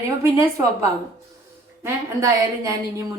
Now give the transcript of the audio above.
കഴിയുമ്പോൾ പിന്നെ സ്റ്റോപ്പാകും. എന്തായാലും ഞാൻ ഇനി.